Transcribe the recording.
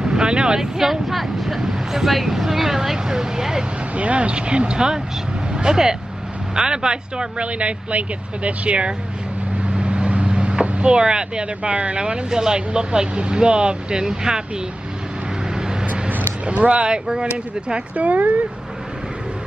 I know, it's I can't touch if I swing my legs over the edge. Yeah, she can't touch. Look at, I'm gonna buy Storm really nice blankets for this year. For at the other barn. I want him to like look like he's loved and happy. Right, we're going into the tack store.